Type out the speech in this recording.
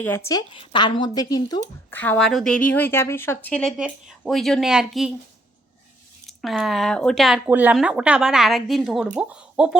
গেছে, তার মধ্যে কিন্তু খাওয়ারও দেরি হয়ে যাবে সব ছেলেদের, ওই জন্যে আর কি ওটা আর করলাম না, ওটা আবার আর একদিন ধরবো। ওপর।